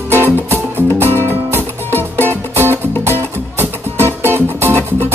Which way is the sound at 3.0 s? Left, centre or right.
Right.